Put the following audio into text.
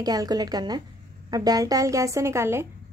Calculate करना है। अब डेल्टा एल कैसे निकालें?